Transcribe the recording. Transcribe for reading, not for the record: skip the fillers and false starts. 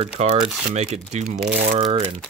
Cards to make it do more, and